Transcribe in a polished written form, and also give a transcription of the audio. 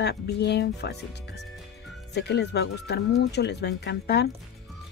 Bien fácil, chicas. Sé que les va a gustar mucho, les va a encantar.